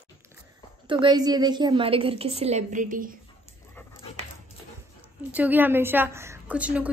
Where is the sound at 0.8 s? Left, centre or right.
Centre.